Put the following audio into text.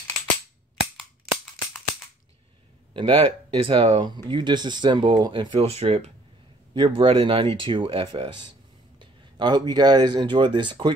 And that is how you disassemble and fill strip your Beretta 92 FS. I hope you guys enjoyed this quick